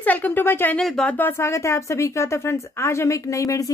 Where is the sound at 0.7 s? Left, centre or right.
Centre.